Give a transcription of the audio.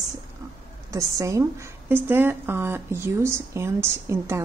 The same is the use and